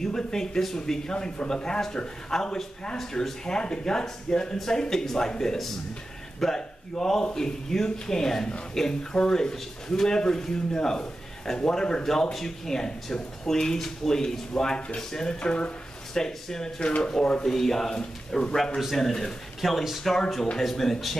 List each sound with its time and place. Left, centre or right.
0.0 s speech: centre
17.5 s speech: centre
19.6 s speech: centre